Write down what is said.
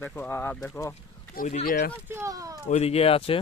দেখো, আর দেখো ওইদিকে আছে।